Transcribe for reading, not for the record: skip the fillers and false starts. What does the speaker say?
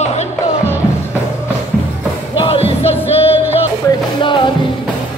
عنا وعريس الزين يا وبيت لالي.